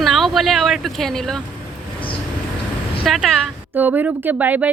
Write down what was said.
নাও বলে আবার একটু খেয়ে নিল। টাটা। তো অভিরূপকে বাই বাই।